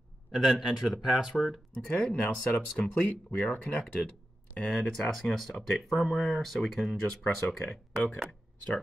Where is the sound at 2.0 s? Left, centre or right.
Left.